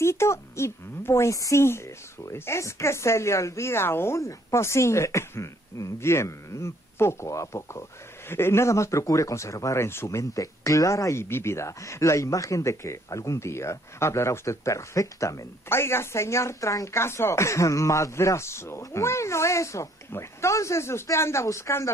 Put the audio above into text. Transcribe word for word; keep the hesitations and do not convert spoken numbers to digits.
Y pues sí. Eso es. Es que se le olvida a uno. Pues sí. Eh, bien, poco a poco. Eh, nada más procure conservar en su mente clara y vívida la imagen de que algún día hablará usted perfectamente. Oiga, señor Trancazo. Madrazo. Bueno, eso. Bueno. Entonces usted anda buscando.